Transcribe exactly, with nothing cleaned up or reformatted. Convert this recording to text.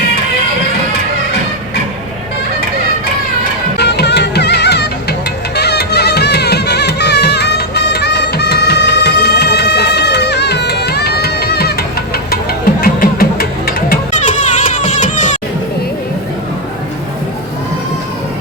(no speech)